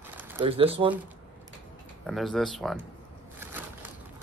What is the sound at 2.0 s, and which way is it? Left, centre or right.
Speech, centre.